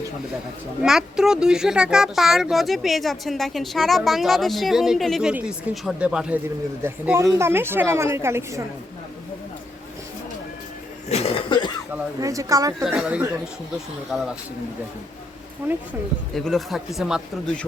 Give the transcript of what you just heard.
দেখাচ্ছি আমরা। মাত্র 200 টাকা পার গজে পেয়ে যাচ্ছেন। দেখেন, সারা বাংলাদেশে home delivery. Screenshot দিয়ে পাঠিয়ে দিবেন কিন্তু দেখেন। কম দামে সেরা মানের কালেকশন। এই যে কালারটা। কালার কিন্তু অনেক সুন্দর সুন্দর কালার আসছে কিন্তু দেখেন। অনেক সুন্দর। এগুলো থাকতেছে মাত্র 200।